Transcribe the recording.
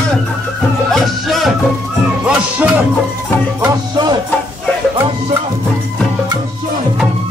わっしょいわっしょいわっしょいわっしょい。